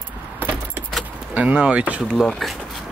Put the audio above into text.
And now it should lock.